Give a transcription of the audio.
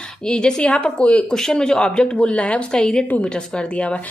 ये जैसे यहाँ पर कोई क्वेश्चन में जो ऑब्जेक्ट बोल रहा है उसका area 2 metre square दिया हुआ है।